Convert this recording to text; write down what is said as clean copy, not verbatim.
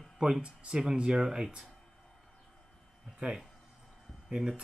0.708. Okay, then the